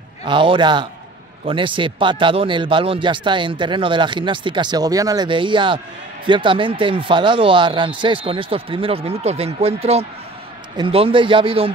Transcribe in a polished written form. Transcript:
Ahora con ese patadón el balón ya está en terreno de la Gimnástica Segoviana. Le veía ciertamente enfadado a Ransés con estos primeros minutos de encuentro, en donde ya ha habido un